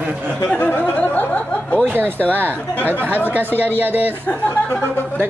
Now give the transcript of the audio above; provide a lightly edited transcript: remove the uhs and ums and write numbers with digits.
大分の人は恥ずかしがり屋です。だ。